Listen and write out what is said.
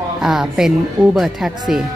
เป็น Uber Taxi.